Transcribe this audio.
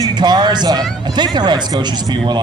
Cars, I think they're at Scotia Speed World.